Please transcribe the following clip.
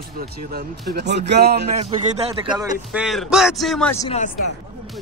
Ce, dar nu trebuia să Băga mea, spui că-i de calorifer. Bă, ce e mașina asta?